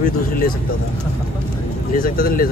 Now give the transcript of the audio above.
भी दूसरी ले सकता था, ले सकता था, ले।